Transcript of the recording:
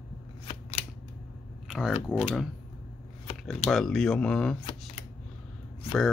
Iron Gorgon. It's by Leomon. Bear.